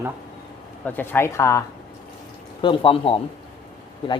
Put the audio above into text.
เนาะ เราจะใช้ทา เพิ่มความหอม เวลา